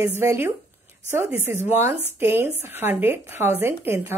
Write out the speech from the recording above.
Place value. So this is ones, tens, hundred, thousand, 10,000.